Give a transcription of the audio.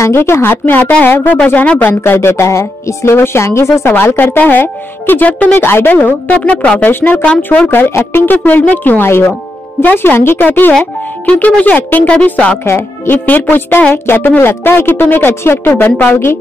शियांगी के हाथ में आता है वो बजाना बंद कर देता है। इसलिए वो शियांगी से सवाल करता है कि जब तुम एक आइडल हो तो अपना प्रोफेशनल काम छोड़कर एक्टिंग के फील्ड में क्यों आई हो। जहाँ शियांगी कहती है क्योंकि मुझे एक्टिंग का भी शौक है। ये फिर पूछता है क्या तुम्हें लगता है कि तुम एक अच्छी एक्टर बन पाओगी?